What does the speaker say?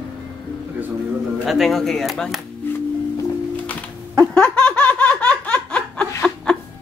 Para que sus amigos lo vean. Ah, tengo que ir al baño.